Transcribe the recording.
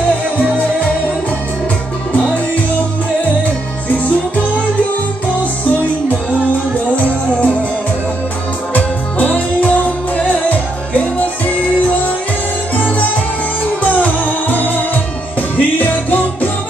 Ay, hombre, sin su amor yo no soy nada. Ay, hombre, qué vacío hay en el alma. Y ya.